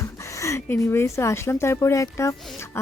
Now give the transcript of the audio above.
Anyways, আসলাম তারপরে একটা।